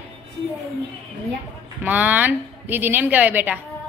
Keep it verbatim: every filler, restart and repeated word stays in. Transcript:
મન દીદીને એમ કહેવાય બેટા.